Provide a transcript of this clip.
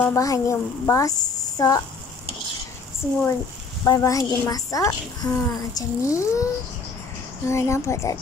Bahan-bahan yang masak. Semua bahan-bahan dia masak. Ha, macam ni. Ha, nampak tak?